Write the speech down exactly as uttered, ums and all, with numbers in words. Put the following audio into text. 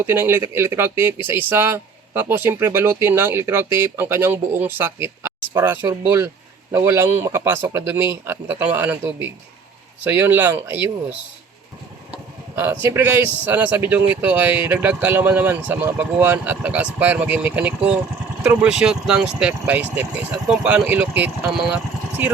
Ng electric, electrical tape isa-isa. Tapos siyempre balutin ng electrical tape ang kanyang buong socket para sure ball na walang makapasok na dumi at matatamaan ng tubig. So yun lang, ayos. At siyempre guys, sana sa video ito ay dagdag kaalaman naman sa mga baguhan at nag-aspire maging mekaniko. Troubleshoot ng step by step guys at kung paano i-locate ang mga sira.